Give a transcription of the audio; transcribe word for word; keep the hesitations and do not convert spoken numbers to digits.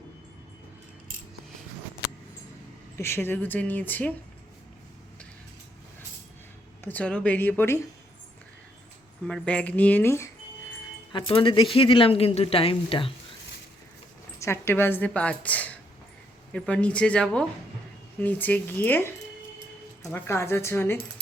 সেজে গুজে নিয়েছি। তো চলো বেরিয়ে পড়ি, আমার ব্যাগ নিয়ে নিই। আর তোমাদের দেখিয়ে দিলাম কিন্তু টাইমটা, চারটে বাজতে পাঁচ। এরপর নিচে যাব, নিচে গিয়ে আবার কাজ আছে অনেক।